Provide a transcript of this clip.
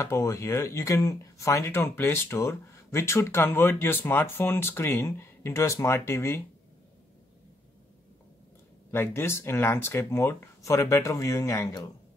App over here, you can find it on Play Store, which would convert your smartphone screen into a smart TV like this in landscape mode for a better viewing angle.